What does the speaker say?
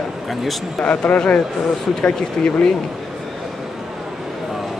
Конечно. Отражает суть каких-то явлений.